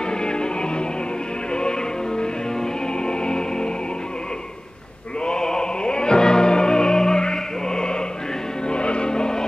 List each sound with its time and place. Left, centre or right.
0.2 s music: left
5.2 s music: left